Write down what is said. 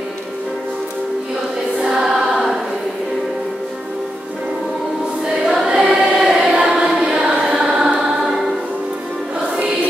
Dios te salve, lucero de la mañana.